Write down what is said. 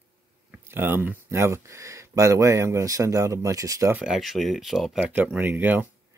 Now, by the way, I'm going to send out a bunch of stuff. Actually, it's all packed up and ready to go.